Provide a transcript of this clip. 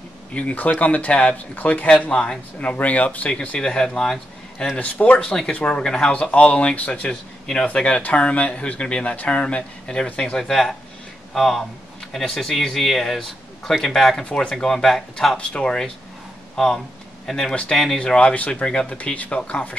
You can click on the tabs and click headlines, and it'll bring up so you can see the headlines. And then the sports link is where we're going to house all the links, such as, you know, if they got a tournament, who's going to be in that tournament, and everything like that. And it's as easy as clicking back and forth and going back to top stories. And then with standings, it'll obviously bring up the Peach Belt Conference.